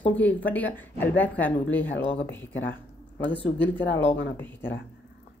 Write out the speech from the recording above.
Qolkeyga fadhiga albaabkan uu leeyahay, looga bixi karaa, laga soo geli karaa, loogana bixi karaa.